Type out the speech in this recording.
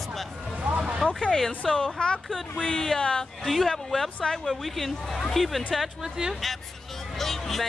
Well. Okay, and so how could we, do you have a website where we can keep in touch with you? Absolutely.